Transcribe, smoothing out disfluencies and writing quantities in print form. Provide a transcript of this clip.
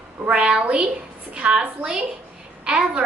Rarely, scarcely ever.